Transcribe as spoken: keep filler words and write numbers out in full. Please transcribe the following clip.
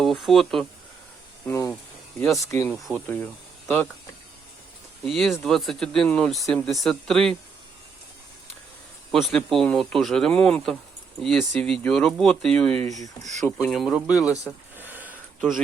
Фото. Ну, я скину фото його. Так. Есть двадцять один нуль сімдесят три. После полного тоже ремонта. Есть и видео работы, і що по ньому робилося. Тоже.